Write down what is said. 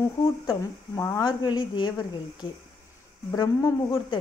முகூர்த்தம் மார்கழி தேவர்களுக்கே. பிரம்ம முகூர்த்த.